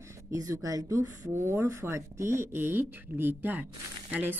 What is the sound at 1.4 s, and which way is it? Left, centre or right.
Speech, right.